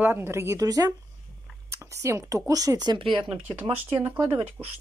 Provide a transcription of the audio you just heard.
Ладно, дорогие друзья, всем, кто кушает, всем приятного аппетита. Можете накладывать, кушать.